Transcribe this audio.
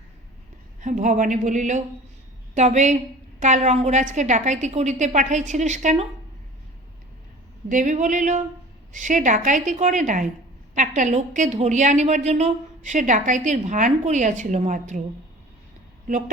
ভবানী বলিল, তবে কাল রঙ্গরাজকে ডাকাইতি করিতে পাঠাইছিলিস কেন? দেবী বলিল, সে ডাকাইতি করে নাই, একটা লোককে ধরিয়া আনিবার জন্য সে ডাকাইতির ভান করিয়াছিল মাত্র। লোকটা।